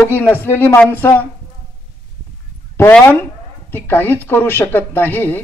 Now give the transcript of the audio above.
नसलेली माणसं, पण ती काहीच करू शकत नाही.